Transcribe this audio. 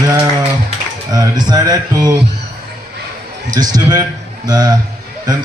We have decided to distribute the 10.